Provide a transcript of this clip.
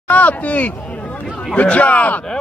Good job.